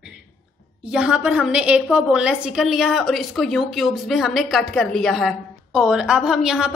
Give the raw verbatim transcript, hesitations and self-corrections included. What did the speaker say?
यहाँ पर हमने एक पाव बोनलेस चिकन लिया है और इसको यूं क्यूब्स में हमने कट कर लिया है। और अब हम यहाँ पर।